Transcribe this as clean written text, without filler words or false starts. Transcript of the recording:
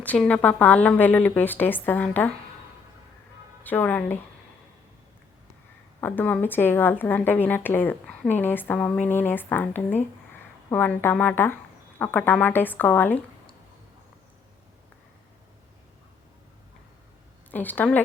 చిన్న పాప అల్లం వెల్లుల్లి పేస్ట్ వేస్తుందంట, చూడండి. వద్దు మమ్మీ చేయగలుగుతుంది అంటే వినట్లేదు, నేను వేస్తా మమ్మీ నేను వేస్తా అంటుంది. 1 టమాటా, ఒక టమాటా వేసుకోవాలి. ఇష్టం.